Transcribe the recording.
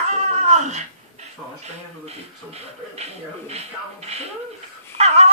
Zahnstein oder Gipsel? Ja, ganz fünf.